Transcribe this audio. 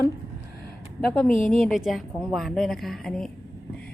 แล้วก็มีนี่ด้วยจ้ะของหวานด้วยนะคะ อันนี้